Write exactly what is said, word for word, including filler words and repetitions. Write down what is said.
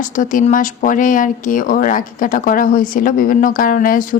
তো তিন মাস পরেই আর কি ওর আকিকাটা করা হয়েছিল, বিভিন্ন কারণে।